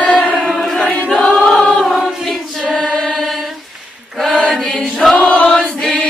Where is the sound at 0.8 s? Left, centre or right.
Left.